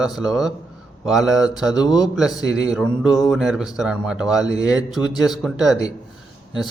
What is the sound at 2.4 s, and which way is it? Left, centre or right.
Speech, centre.